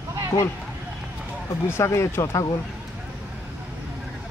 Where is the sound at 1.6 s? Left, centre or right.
Left.